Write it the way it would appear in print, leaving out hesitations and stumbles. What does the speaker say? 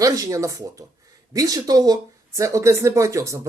Підтвердження на фото. Більше того, це одне з небагатьох зображень.